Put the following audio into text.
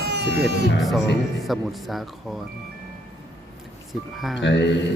11 12 สมุทรสาคร 15 ใช้